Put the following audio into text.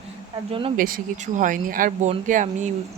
তার জন্য বেশি কিছু হয়নি। আর বোনকে আমি।